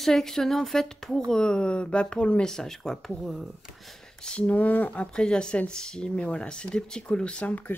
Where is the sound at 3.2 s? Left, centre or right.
Centre.